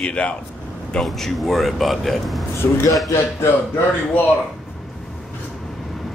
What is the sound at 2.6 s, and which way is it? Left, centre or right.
Speech, left.